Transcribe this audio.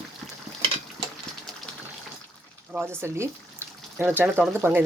ராஜசெல்வி. என்னோடய சேனல் தொடர்ந்து பாருங்கள்.